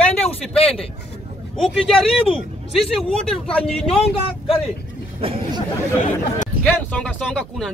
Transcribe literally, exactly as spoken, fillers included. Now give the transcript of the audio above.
Upende usipende, ukijaribu sisi wote tutanyinyonga kare. Ken songa songa kuna.